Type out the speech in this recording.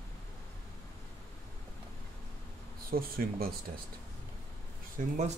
So Swinburne's test. Swinburne's